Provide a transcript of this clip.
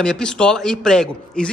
Minha pistola e prego. Existe